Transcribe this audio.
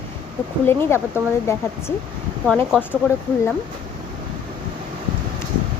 তো খুলে নিই, তারপর তোমাদের দেখাচ্ছি। তো অনেক কষ্ট করে খুললাম।